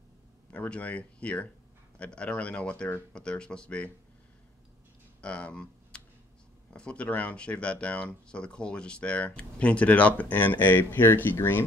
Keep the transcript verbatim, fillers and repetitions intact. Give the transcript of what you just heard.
Originally here. I, I don't really know what they're what they're supposed to be. Um, I flipped it around, shaved that down so the coal was just there. Painted it up in a parakeet green.